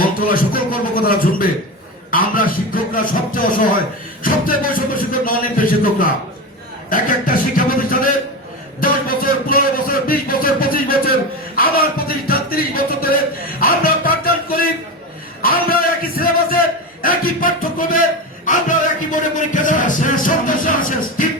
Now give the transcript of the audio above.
মন্ত্রণালয় সকল কর্মকর্তারা শুনবে, আমরা শিক্ষকরা সবচেয়ে অসহায়, সবচেয়ে বৈষম্য শিক্ষক নন এমপি শিক্ষকরা। এক একটা শিক্ষা প্রতিষ্ঠানে 10 বছর, 15 বছর, 20 বছর, 25 বছর, আমার প্রতিষ্ঠান 30 বছর ধরে আমরা পাঠদান করি। আমরা একই সিলেবাসে, একই পাঠ্যক্রমে, আমরা একই বোর্ডে পরীক্ষা দেওয়া। শেষ।